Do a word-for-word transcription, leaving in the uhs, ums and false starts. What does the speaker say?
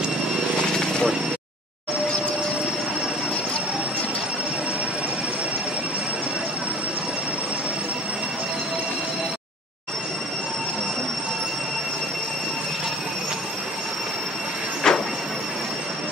(no speech)